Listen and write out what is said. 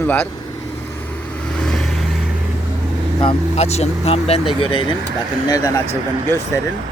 Var. Tam açın, tam ben de göreyim. Bakın nereden açıldığını gösterin.